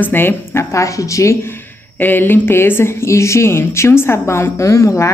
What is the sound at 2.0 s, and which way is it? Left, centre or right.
Speech, left.